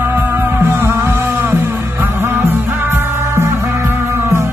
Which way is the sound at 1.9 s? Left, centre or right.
Right.